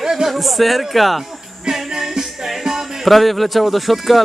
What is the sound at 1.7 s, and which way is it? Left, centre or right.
Music, right.